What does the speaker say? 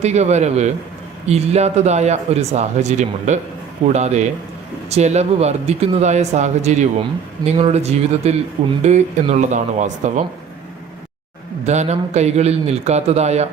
വരവ് ഇല്ലാത്തതായ ഒരു സാഹചര്യമുണ്ട്. കൂടാതെ ചെലവ് വർദ്ധിക്കുന്നതായ സാഹചര്യവും നിങ്ങളുടെ ജീവിതത്തിൽ ഉണ്ട് എന്നുള്ളതാണ് വാസ്തവം. ധനം കൈകളിൽ നിൽക്കാത്തതായ